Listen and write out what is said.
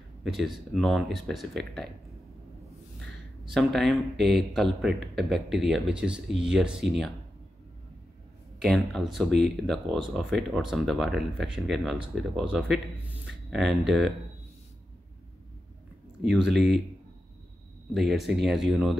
which is non-specific type. Sometimes a culprit, a bacteria, which is Yersinia, can also be the cause of it, or some of the viral infection can also be the cause of it. And usually the Yersinia, as you know,